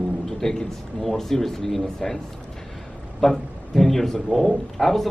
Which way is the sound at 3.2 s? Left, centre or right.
Centre.